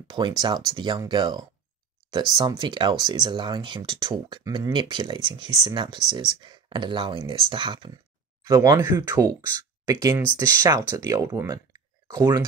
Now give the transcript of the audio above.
Points out to the young girl that something else is allowing him to talk, manipulating his synapses and allowing this to happen. The one who talks begins to shout at the old woman, calling